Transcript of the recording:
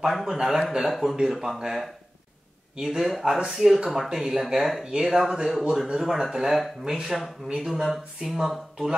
பண்பு நலன்களை கொண்டிருப்பாங்க. இது அரசியலுக்கு மட்டும் இல்லைங்க, ஏதாவது ஒரு நிறுவனத்துல மேஷம், மிதுனம், சிம்மம், துலா.